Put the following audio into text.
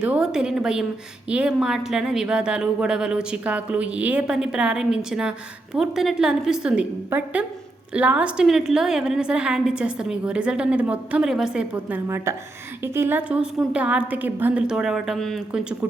తెలియని భయం, ఏ మాట్లాడినా వివాదాలు, గొడవలు, చికాకులు, ఏ పని ప్రారంభించినా పూర్తయినట్లు అనిపిస్తుంది. బట్ లాస్ట్ మినిట్లో ఎవరైనా సరే హ్యాండ్ ఇచ్చేస్తారు, మీకు రిజల్ట్ అనేది మొత్తం రివర్స్ అయిపోతుంది అనమాట. ఇక ఇలా చూసుకుంటే ఆర్థిక ఇబ్బందులు తోడవటం, కొంచెం.